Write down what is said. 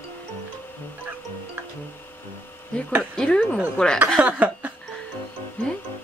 え、これいる？もうこれ。え？